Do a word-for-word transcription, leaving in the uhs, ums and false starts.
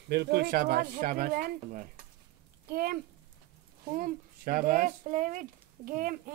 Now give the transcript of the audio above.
बिल्कुल, शाबाश शाबाश। Came home. शाबाश। They played game.